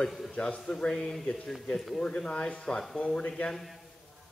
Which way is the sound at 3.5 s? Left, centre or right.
Centre.